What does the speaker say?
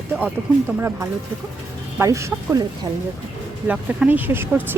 অতক্ষণ তোমরা ভালো থেকো, বাড়ির সকলের খেয়াল রেখো। ব্লগটা এখানেই শেষ করছি।